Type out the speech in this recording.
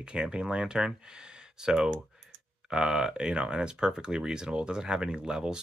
Camping lantern. So, you know, and it's perfectly reasonable. It doesn't have any levels.